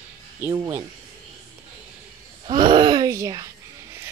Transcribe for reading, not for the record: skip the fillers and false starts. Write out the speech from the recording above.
You win. Oh, yeah.